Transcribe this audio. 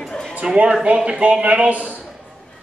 To award both the gold medals.